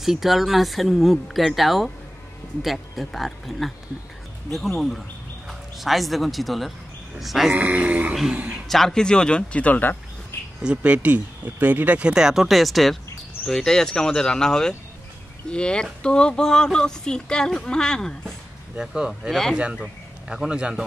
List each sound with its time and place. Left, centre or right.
0.0 s speech: centre
7.5 s speech: right
8.1 s speech: centre; by 9.9 s left
10.6 s speech: centre
18.8 s speech: centre